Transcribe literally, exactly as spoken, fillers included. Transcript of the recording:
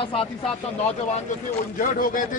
साथ ही साथ नौजवान जो थे वो इंजर्ड हो गए थे।